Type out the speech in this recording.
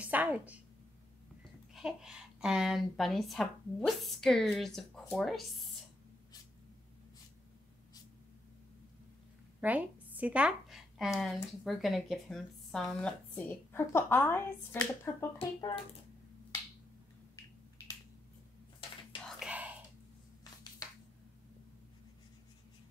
Side. Okay, and bunnies have whiskers, of course. Right? See that? And we're going to give him some, let's see, purple eyes for the purple paper. Okay.